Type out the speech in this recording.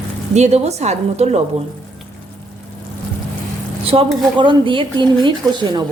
দিয়ে দেবো স্বাদ মতো লবণ। সব উপকরণ দিয়ে 3 মিনিট কষিয়ে নেব।